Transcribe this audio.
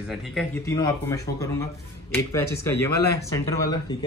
ठीक है। ये तीनों आपको मैं शो करूंगा। एक पैच इसका ये वाला है, सेंटर वाला, ठीक है।